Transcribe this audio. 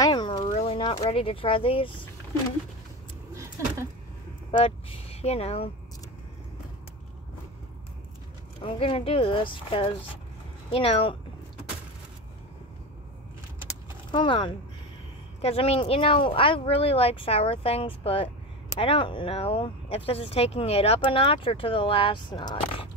I am really not ready to try these. But, you know, I'm gonna do this because, you know, hold on. Because, I mean, you know, I really like sour things, but I don't know if this is taking it up a notch or to the last notch.